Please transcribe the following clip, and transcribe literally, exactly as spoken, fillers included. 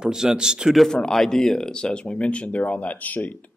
Presents two different ideas, as we mentioned there on that sheet.